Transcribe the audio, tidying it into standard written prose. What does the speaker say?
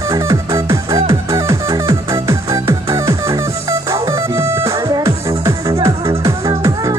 (no speech)